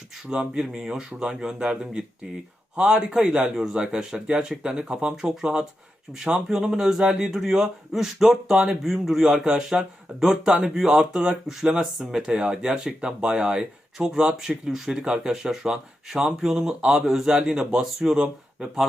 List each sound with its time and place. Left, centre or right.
0.3 s speech: centre